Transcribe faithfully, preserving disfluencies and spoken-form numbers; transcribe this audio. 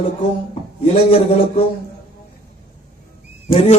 இளைஞர்களுக்கும் பெரிய.